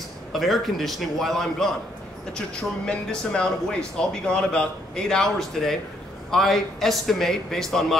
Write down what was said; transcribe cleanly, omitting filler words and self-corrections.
of air conditioning while I'm gone. That's a tremendous amount of waste. I'll be gone about 8 hours today. I estimate, based on my